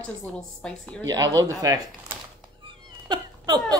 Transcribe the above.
Is a little spicier. Yeah, I love the fact.